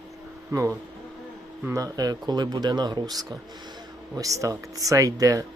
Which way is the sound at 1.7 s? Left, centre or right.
Right.